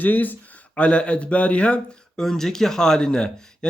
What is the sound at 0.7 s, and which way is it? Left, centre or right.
Speech, centre.